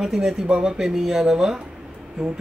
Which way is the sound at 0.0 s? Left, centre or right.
Centre.